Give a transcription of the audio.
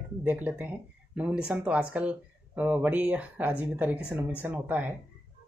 देख लेते हैं। नॉमिनेशन तो आजकल बड़ी अजीब तरीके से नॉमिनेशन होता है।